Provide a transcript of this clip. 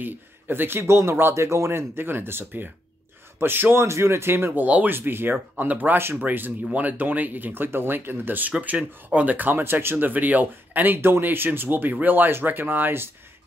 If they keep going the route they're going in, they're going to disappear. But Sean's View Entertainment will always be here on the Brash and Brazen. You want to donate, you can click the link in the description or in the comment section of the video. Any donations will be realized, recognized,